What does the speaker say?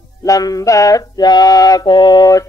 लम्बस्याकोश।